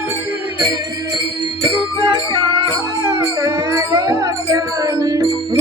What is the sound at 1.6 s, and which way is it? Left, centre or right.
Music, right.